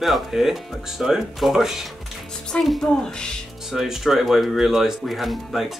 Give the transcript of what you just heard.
Bit up here, like so. Bosh. Stop saying bosh. So straight away we realised we hadn't baked